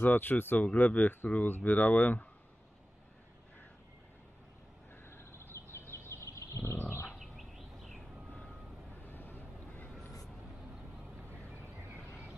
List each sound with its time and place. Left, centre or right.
0.0 s speech: left
5.0 s a sound: left
7.1 s bird: centre
9.0 s vehicle: left